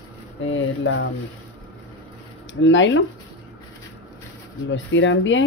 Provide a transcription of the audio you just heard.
El nylon. Lo estiran bien.